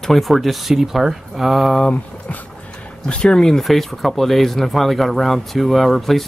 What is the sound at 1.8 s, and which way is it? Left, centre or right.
Speech, left.